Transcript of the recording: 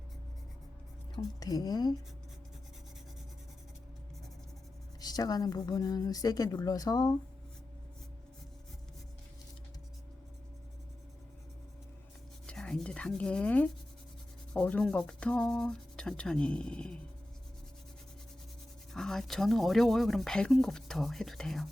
형태 시작하는 부분은 세게 눌러서 자, 이제 단계 어두운 것부터 천천히. 아, 저는 어려워요. 그럼 밝은 것부터 해도 돼요.